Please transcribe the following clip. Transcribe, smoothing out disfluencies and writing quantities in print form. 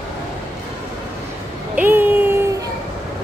Et.